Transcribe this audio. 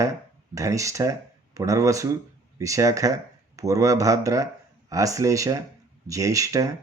Dhanishta, Punarvasu, Visakha, Purvabhadra, Ashlesha, Jyeshtha.